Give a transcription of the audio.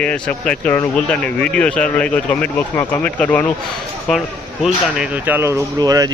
Subscribe કરવાનું ભૂલતા નહીં. વિડીયો સારો લાગ્યો તો કમેન્ટ બોક્સમાં કમેન્ટ કરવાનું પણ ભૂલતા નહીં. તો ચાલો રૂબરૂ હરાજી.